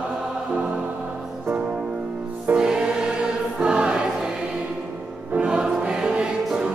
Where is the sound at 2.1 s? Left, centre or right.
Right.